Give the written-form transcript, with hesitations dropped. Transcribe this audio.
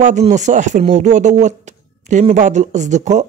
بعض النصائح في الموضوع دوت تهم بعض الأصدقاء.